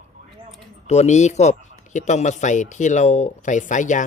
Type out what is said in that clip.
ตัวนี้ก็ที่ต้องมาใส่ที่เราใส่สายยาง